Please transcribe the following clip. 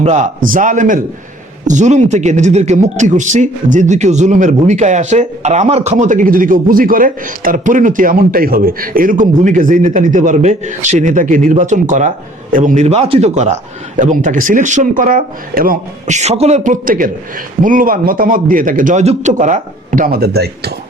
আমরা জালেমের জুলুম থেকে নিজেদেরকে মুক্তি করছি। যদি কেউ জুলুমের ভূমিকায় আসে আর আমার ক্ষমতাকে যদি কেউ পুঁজি করে, তার পরিণতি এমনটাই হবে। এরকম ভূমিকা যেই নেতা নিতে পারবে সেই নেতাকে নির্বাচন করা এবং নির্বাচিত করা এবং তাকে সিলেকশন করা এবং সকলের প্রত্যেকের মূল্যবান মতামত দিয়ে তাকে জয়যুক্ত করা, এটা আমাদের দায়িত্ব।